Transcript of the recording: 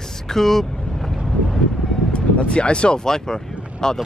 Scoop. Let's see, I saw a viper. Oh, the